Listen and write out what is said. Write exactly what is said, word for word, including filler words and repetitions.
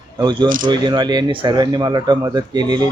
नवजीवन प्रोव्हिजनवाले यांनी सर्वांनी मला वाटतं मदत केलेली.